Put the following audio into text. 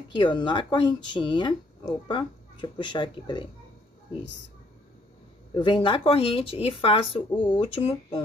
Aqui, ó, na correntinha. Opa, deixa eu puxar aqui, peraí. Isso. Eu venho na corrente e faço o último ponto.